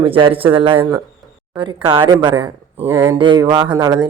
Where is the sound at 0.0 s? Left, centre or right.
Right.